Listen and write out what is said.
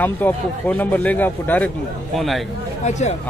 हम तो आपको फोन नंबर लेंगे, आपको डायरेक्ट फोन आएगा। अच्छा।